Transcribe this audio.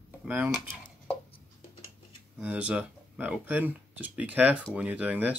Mount. There's a metal pin. Just be careful when you're doing this.